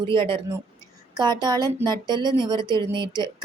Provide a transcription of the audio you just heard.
ഊരിയടർന്നു. കാട്ടാളൻ നട്ടെല്ല് നിവർത്തെഴുന്നേറ്റ്.